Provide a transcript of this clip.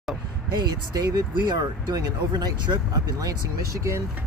Hey, it's David. We are doing an overnight trip up in Lansing, Michigan.